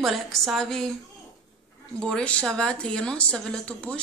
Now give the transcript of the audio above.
Balek savi Boris save ateina, save lietupus.